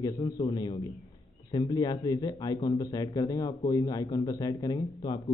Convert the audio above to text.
Show नहीं होगी। तो सिंपली यहाँ से इसे आइकॉन पर सेट कर देंगे। आपको इन आइकॉन पर सेट करेंगे तो आपको।